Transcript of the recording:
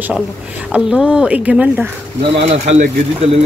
شاء الله. الله، إيه الجمال ده؟ ده معانا الحلة الجديدة اللي.